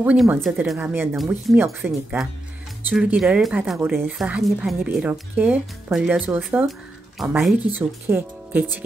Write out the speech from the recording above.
부분이 먼저 들어가면 너무 힘이 없으니까 줄기를 바닥으로 해서 한 입 한 입 이렇게 벌려줘서 말기 좋게 데치게.